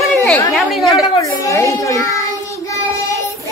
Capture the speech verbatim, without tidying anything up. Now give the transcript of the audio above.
ഞാൻ ഇവിടെ.